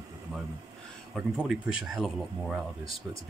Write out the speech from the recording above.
at the moment. I can probably push a hell of a lot more out of this, but to